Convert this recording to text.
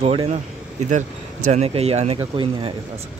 Road है ना, इधर जाने का या आने का कोई नहीं आ सकता।